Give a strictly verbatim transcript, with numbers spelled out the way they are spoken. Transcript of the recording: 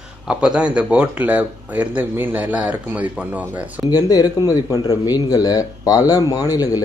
அப்போ தான் இந்த போட்டில் இருந்து மீன் எல்லாம் இறக்குமதி பண்ணுவாங்க. ஸோ இங்கேருந்து இறக்குமதி பண்ணுற மீன்களை பல மாநிலங்களுக்கு.